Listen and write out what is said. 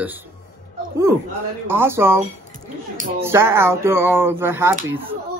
Ooh, awesome. Shout out to all the happies.